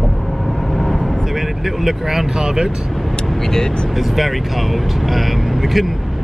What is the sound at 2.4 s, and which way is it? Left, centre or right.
Speech, right.